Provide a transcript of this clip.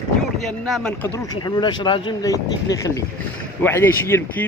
الديور ديالنا ما نقدروش نحلوا لا شراجم لا يديك لا يخليك. واحد يشير.